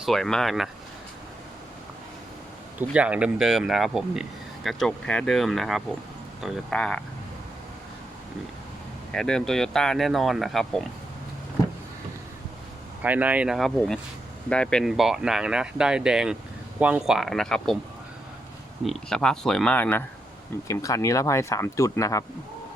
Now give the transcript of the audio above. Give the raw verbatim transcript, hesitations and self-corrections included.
สวยมากนะ ทุกอย่างเดิมๆนะครับผมนี่กระจกแท้เดิมนะครับผมโตโยต้า แท้เดิมโตโยต้าแน่นอนนะครับผม ภายในนะครับผมได้เป็นเบาะหนังนะ ได้แดงกว้างขวางนะครับผม นี่สภาพสวยมากนะ เข็มขัดนิรภัยสามจุดนะครับ